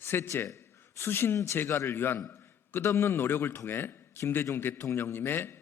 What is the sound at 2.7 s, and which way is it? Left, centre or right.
A man's voice, left.